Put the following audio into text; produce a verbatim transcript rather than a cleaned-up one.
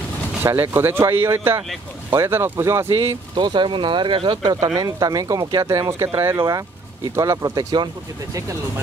Chaleco. De hecho, ahí ahorita, ahorita nos pusieron así, todos sabemos nadar, gracias a Dios, pero también, también como quiera tenemos que traerlo, ¿verdad? Y toda la protección. Porque te checan los